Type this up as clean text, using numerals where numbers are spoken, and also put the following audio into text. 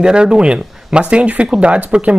Arduino, mas tenho dificuldades porque